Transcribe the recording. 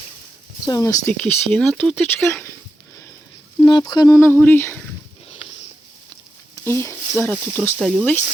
Це у нас тільки сіна тутечка напхано на горі. І зараз тут розстелю лист.